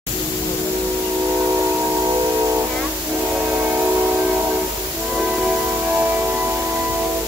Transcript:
(no speech)